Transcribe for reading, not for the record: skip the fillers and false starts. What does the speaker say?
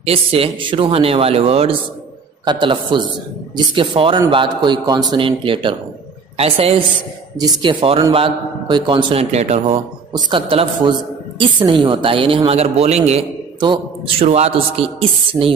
S से शुरू होने वाले वर्ड्स का तलफ़्फ़ुज़ जिसके फ़ौरन बाद कोई कॉन्सोनेंट लेटर हो, ऐसा एस जिसके फ़ौरन बाद कोई कॉन्सोनेंट लेटर हो उसका तलफ़्फ़ुज़ इस नहीं होता है, यानी हम अगर बोलेंगे तो शुरुआत उसकी इस नहीं।